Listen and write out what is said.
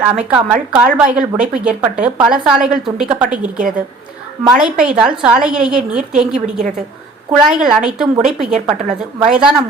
அமைக்காமல் கால்வாய்கள் உடைப்பு ஏற்பட்டு பல சாலைகள் துண்டிக்கப்பட்டு இருக்கிறது. மழை பெய்தால் சாலையிலேயே நீர் தேங்கி விடுகிறது. குழாய்கள் அனைத்தும் உடைப்பு ஏற்பட்டுள்ளது. வயதான.